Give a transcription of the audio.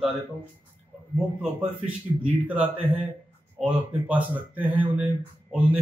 बता देता हूँ। वो प्रॉपर फिश की ब्रीड कराते हैं और अपने पास रखते हैं उन्हें और उन्हें।